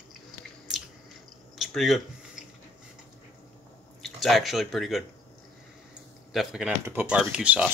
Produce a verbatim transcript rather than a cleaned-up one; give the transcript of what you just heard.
It's pretty good. It's actually pretty good. Definitely gonna have to put barbecue sauce.